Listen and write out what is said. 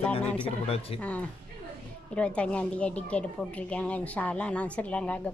Ticket போட்டாச்சு. 25ஆம் தேதி ticket போட்டிருக்காங்க. இன்ஷா அல்லாஹ் நான் ஸ்ரீலங்காவுக்கு.